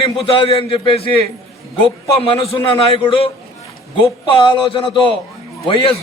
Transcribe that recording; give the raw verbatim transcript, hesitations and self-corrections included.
నింపుతాది అని చెప్పేసి గొప్ప మనసున్న నాయకుడు, గొప్ప ఆలోచనతో వైఎస్.